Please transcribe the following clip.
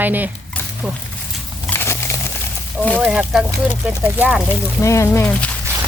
นี่โอ้ โอ้ยหากกลางคืนเป็นตะย่านได้ลูก แม่นแม่น.